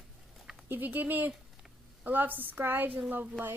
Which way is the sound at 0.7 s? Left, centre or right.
Right.